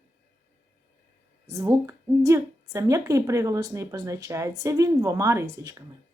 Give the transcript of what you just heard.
Звук Д – це м'який приголосний, позначається він двома рисочками.